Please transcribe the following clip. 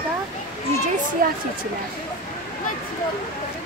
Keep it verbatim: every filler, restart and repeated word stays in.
Cüce siyah keçiler.